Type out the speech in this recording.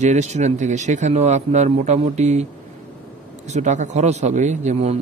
যে রেস্টুরেন্ট থেকে, সেখানেও আপনার মোটামুটি কিছু টাকা খরচ হবে। যেমন